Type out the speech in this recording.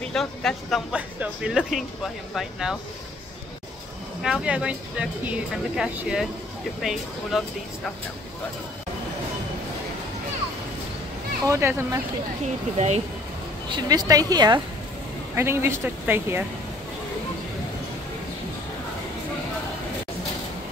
We lost that somewhere, so we're looking for him right now. Now we are going to the queue and the cashier to pay all of these stuff that we've got. Oh, there's a massive queue today. Should we stay here? I think we should stay here.